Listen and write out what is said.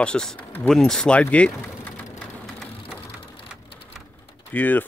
This wooden slide gate. Beautiful.